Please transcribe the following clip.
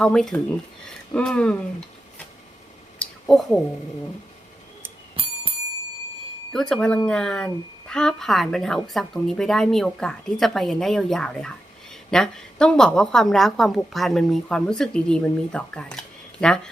าไม่ถึง โอ้โห ดูจากพลังงาน ถ้าผ่านปัญหาอุปสรรคตรงนี้ไปได้มีโอกาสที่จะไปกันได้ยาวๆเลยค่ะ นะ ต้องบอกว่าความรักความผูกพันมันมีความรู้สึกดีๆ มันมีต่อกันนะ